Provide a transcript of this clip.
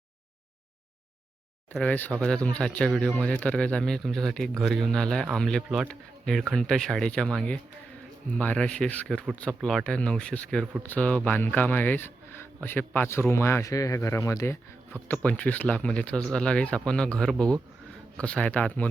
तर गाईज, स्वागत आहे तुमचं आजच्या व्हिडिओमध्ये. तर गाईज, आम्ही तुमच्यासाठी एक घर घेऊन आलो आहे, आमले प्लॉट, निळकंठ शाळेच्या मागे. 1200 स्क्वेअर फूटचा प्लॉट आहे, 900 स्क्वेअर फूटचं बांधकाम आहे गाईज. असे पाच रूम आहे असे ह्या घरामध्ये, फक्त 25 लाखमध्ये. तर चला गाईज, आपण घर बघू कसं आहे तर आतमधून.